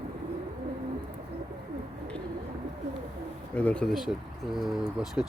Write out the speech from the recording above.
Evet arkadaşlar, başka.